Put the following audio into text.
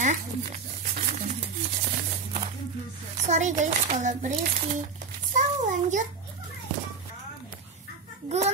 Sorry guys kalau berisik. So lanjut.